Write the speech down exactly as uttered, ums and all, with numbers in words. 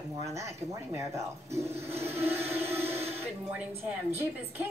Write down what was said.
More on that. Good morning, Maribel. Good morning, Tim. Jeep is king.